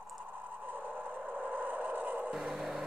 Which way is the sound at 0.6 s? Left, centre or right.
Right.